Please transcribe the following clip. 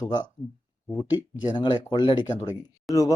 തുക കൂട്ടി ജനങ്ങളെ കൊള്ളയടിക്കാൻ തുടങ്ങി. രൂപ.